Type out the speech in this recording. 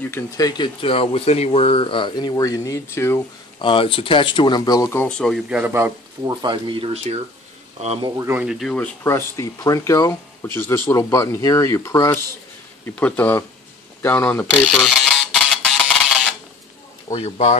You can take it with anywhere you need to. It's attached to an umbilical, so you've got about 4 or 5 meters here. What we're going to do is press the PrintGo, which is this little button here. You press, you put the down on the paper or your box.